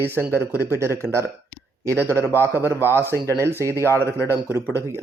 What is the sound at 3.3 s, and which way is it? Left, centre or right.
Speech, right.